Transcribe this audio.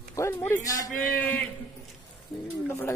Coil মরিচ।